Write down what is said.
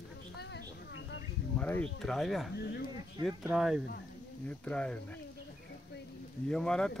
महाराज, ये त्रावया? ये त्रावि नہٕ, ये त्रावि नہٕ। ये महाराज।